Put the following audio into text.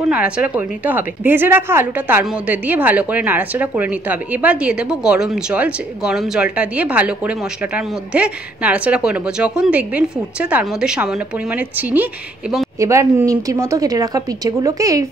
নাড়াচাড়া করে নিতে হবে। ভেজে রাখা আলুটা তার মধ্যে দিয়ে ভালো করে নাড়াচাড়া করে নিতে হবে। এবার দিয়ে দেবো গরম জল। গরম জলটা দিয়ে ভালো করে মশলাটার মধ্যে নাড়াচাড়া করে নেবো। যখন দেখবেন ফুটছে তার মধ্যে সামান্য পরিমাণে চিনি এবং এবার নিমকির মতো কেটে রাখা পিঠেগুলোকে এই